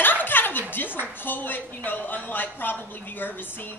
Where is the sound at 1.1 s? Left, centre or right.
Left.